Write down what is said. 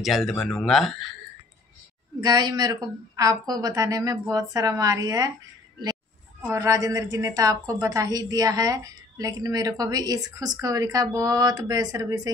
जल्द बनूंगा। गाइस मेरे को आपको बताने में बहुत शर्म आ रही है और राजेंद्र जी ने तो आपको बता ही दिया है, लेकिन मेरे को भी इस खुशखबरी का बहुत बेसब्री से।